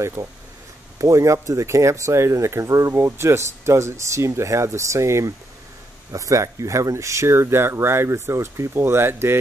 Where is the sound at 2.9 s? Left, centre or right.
Right.